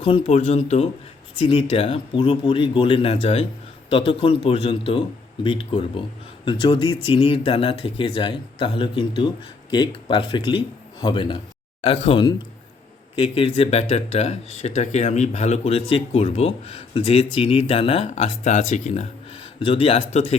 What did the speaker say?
যতক্ষণ পর্যন্ত চিনিটা পুরোপুরি গলে না যায় ততক্ষণ পর্যন্ত বিট করব। যদি চিনির দানা থেকে যায় তাহলে কিন্তু কেক পারফেক্টলি হবে না। এখন কেকের যে ব্যাটারটা সেটাকে আমি ভালো করে চেক করব যে চিনির দানা আস্ত আছে কিনা। যদি আস্ত থেকে